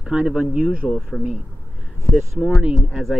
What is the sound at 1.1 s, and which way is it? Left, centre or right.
Speech, centre.